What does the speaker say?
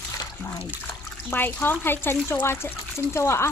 បែក បែកហងហើយចេញជ័រចេញជ័រអស់។